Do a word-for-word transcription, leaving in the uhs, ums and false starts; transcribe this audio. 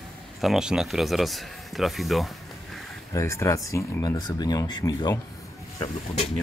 Ta maszyna, która zaraz trafi do rejestracji i będę sobie nią śmigał, prawdopodobnie.